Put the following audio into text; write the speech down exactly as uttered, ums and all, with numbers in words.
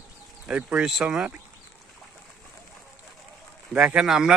এই পরিশ্রমে। দেখেন আমরা।